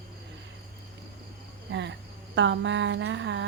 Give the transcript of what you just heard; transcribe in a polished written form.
ต่อมานะคะ